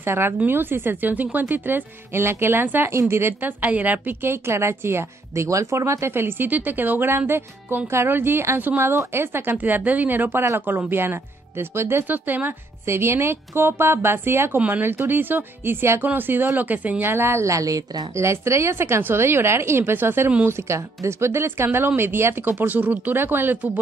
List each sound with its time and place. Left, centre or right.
0.0 s a woman's voice: right
12.8 s a woman's voice: right
18.1 s a woman's voice: right
20.4 s a woman's voice: right